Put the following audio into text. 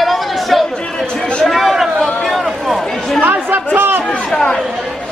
Over the shoulder. Beautiful, beautiful. Eyes up top. Two shot.